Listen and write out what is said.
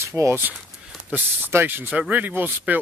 Was the station, so it really was built.